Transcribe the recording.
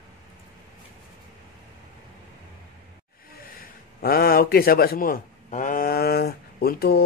Okey sahabat semua. Untuk